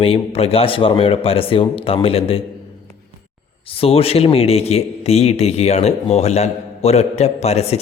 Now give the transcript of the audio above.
പ്രകാശ് വർമ്മയുടെ പരസ്യവും തമ്മിലെന്ത്? സോഷ്യൽ മീഡിയയ്ക്ക് തീയിട്ടിരിക്കുകയാണ് മോഹൻലാൽ. ഒരൊറ്റ പരസ്യ.